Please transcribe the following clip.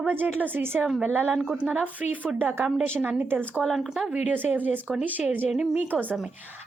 బడ్జెట్లో Srisailam వెళ్ళాలనుకుంటున్నారా? Free food, accommodation అన్నీ తెలుసుకోవాలనుకుంటున్నారా? Video save చేసుకోండి, షేర్ చేయండి మీకోసమే.